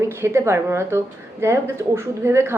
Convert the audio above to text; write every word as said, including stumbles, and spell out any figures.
আমি খেতে পারবো না। তো যাই হোক, জাস্ট ওষুধ ভেবে।